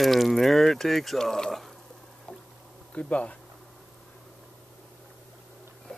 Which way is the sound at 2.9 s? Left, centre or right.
Left.